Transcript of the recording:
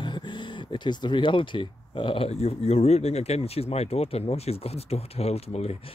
It is the reality. You're ruining again. She's my daughter. No, she's God's daughter ultimately.